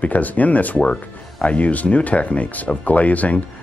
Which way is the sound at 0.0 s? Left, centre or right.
Left.